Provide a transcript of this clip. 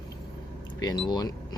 เปลี่ยนโวลต์